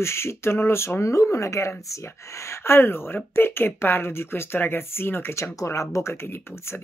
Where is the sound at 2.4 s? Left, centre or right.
Left.